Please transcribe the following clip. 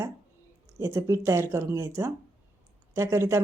याचं पीठ तयार करून घ्यायचं. त्याकरिता.